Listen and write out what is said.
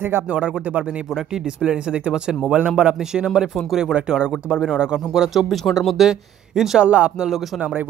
থেকে আপনি অর্ডার করতে পারবেন এই প্রোডাক্টটি। ডিসপ্লে নিচে দেখতে পাচ্ছেন মোবাইল নাম্বার, আপনি সেই নাম্বারে ফোন করে এই প্রোডাক্টটি অর্ডার করতে পারবেন। অর্ডার কনফার্ম করার 24 ঘন্টার মধ্যে ইনশাআল্লাহ আপনার লোকেশনে আমরা এই